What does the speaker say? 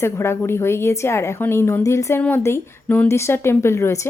ঘোরাঘুরি হয়ে গিয়েছে। আর এখন এই নন্দী হিলসের মধ্যেই নন্দীশ্বর টেম্পল রয়েছে।